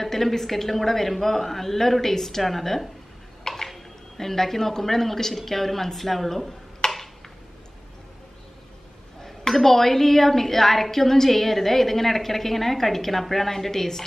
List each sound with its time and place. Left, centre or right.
0.0 s a woman's voice: centre
6.8 s tick-tock: centre
9.2 s a woman's voice: centre